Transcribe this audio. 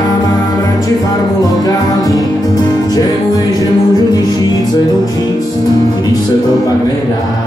Mám radši farmu lokální, čemu je, že můžu nižší cenu číst, když se to pak nedá.